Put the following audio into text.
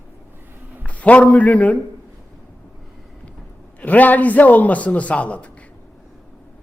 Formülünün realize olmasını sağladık.